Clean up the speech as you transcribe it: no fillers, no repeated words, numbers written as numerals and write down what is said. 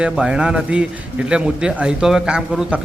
બાયણા નથી, એટલે મુદ્દે અહીં તો હવે કામ કરવું તકલીફ.